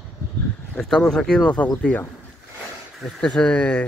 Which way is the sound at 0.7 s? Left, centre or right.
Centre.